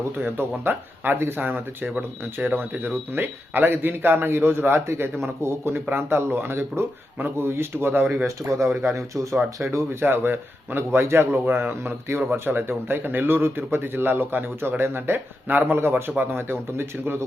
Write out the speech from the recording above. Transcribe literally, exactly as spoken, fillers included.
ప్రభుత్వం ఎంతో కొంత ఆర్థిక సాయం అయితే చేయబడ చేయడం అయితే జరుగుతుంది. అలాగే దీని కారణంగా ఈ రోజు రాత్రికి అయితే మనకు కొన్ని ప్రాంతాల్లో, అనగా ఇప్పుడు మనకు east Godavari, west Godavari కానివచ్చు, so అటు సైడు విశా మనకు వైజాగ్లో మనకు తీవ్ర వర్షాలు అయితే ఉంటాయి. ఇక నెల్లూరు, తిరుపతి జిల్లాల్లో కానివచ్చు, అక్కడ ఏంటంటే నార్మల్గా వర్షపాతం అయితే ఉంటుంది, చినుకులతో.